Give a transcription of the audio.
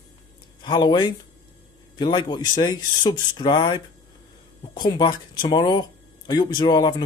For Halloween. If you like what you see, subscribe. We'll come back tomorrow. I hope you're all having a